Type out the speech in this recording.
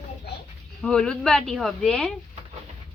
হলুদ বাটি হবে।